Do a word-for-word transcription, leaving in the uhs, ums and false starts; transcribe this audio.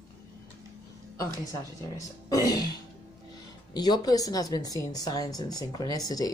Okay, Sagittarius. Your person has been seeing signs and synchronicity.